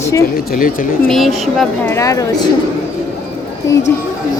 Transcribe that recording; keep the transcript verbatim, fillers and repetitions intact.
চলিয়ে চলিয়ে চলিয়ে। মেষ বা ভেড়া রয়েছে, এই যে।